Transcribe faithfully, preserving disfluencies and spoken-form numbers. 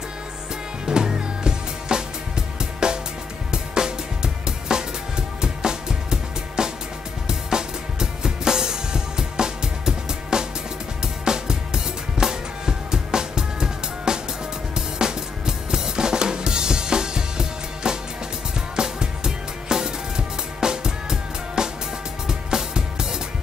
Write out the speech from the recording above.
(no speech)